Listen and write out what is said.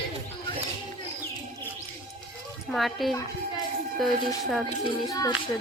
মাটির তৈরি সব জিনিসপত্র।